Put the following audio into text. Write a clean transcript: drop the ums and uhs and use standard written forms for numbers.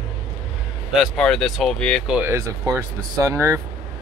Best part of this whole vehicle is, of course, the sunroof.